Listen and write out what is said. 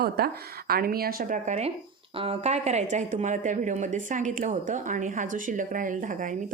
होता आणि मी अशा प्रकारे काय करायचं आहे तुम्हाला त्या व्हिडिओमध्ये सांगितलं होतं. आणि हा जो शिल्लक राहिलेला धागा आहे मी.